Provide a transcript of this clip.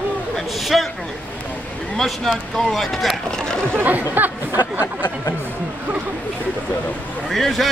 And certainly, you must not go like that. Now here's how